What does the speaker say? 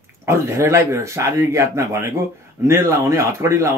अरू धेरैलाई शारीरिक यातना भनेको नेल लाउने, हतकडी लाउने।